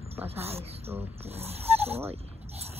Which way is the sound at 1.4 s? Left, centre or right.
Right.